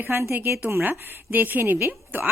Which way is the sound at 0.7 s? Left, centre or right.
Right.